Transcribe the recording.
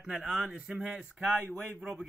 الآن اسمها Sky Wave.